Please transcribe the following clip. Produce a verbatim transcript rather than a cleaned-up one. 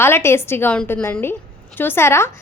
చాలా టేస్టీగా ఉంటుందండి. చూసారా?